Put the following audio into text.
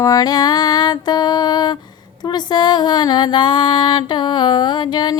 वड्यात तुळस घन दाट. जनी.